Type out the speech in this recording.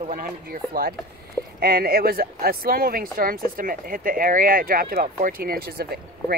The 100-year flood. And it was a slow-moving storm system. It hit the area. It dropped about 14 inches of rain.